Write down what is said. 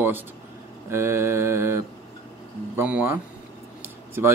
Gosto. Vamos lá. Você vai